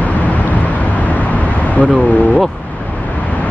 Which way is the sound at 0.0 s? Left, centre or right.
Left.